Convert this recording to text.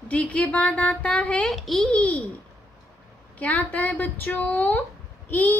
D के बाद आता है ई। क्या आता है बच्चों? ई।